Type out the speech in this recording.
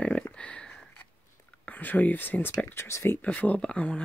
Moment. I'm sure you've seen Spectra's feet before, but I want